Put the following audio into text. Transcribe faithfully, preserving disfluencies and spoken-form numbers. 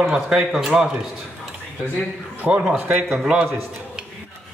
Kolmas käik on klaasist. Tõsi? Kolmas käik on klaasist.